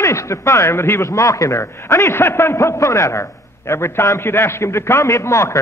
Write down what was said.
To find that he was mocking her. And he sat there and poked fun at her. Every time she'd ask him to come, he'd mock her.